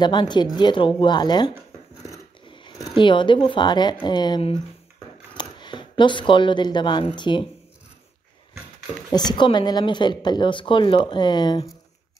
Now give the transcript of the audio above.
Davanti e dietro uguale, io devo fare lo scollo del davanti, e siccome nella mia felpa lo scollo